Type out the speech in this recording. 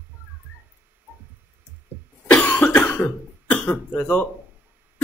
그래서.